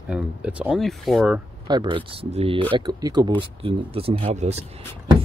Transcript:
And it's only for hybrids. The EcoBoost doesn't have this.